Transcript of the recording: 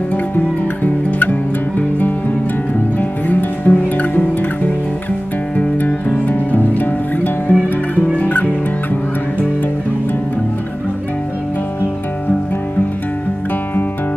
(no speech)